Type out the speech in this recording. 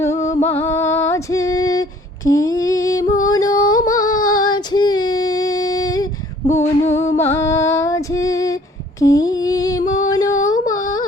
মাঝে কি মন মাঝে, বন মাঝে কি মন।